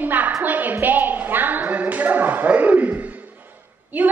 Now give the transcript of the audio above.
My point and back down. Man, get out my face. You